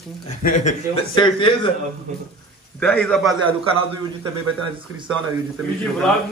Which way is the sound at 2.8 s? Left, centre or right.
Centre.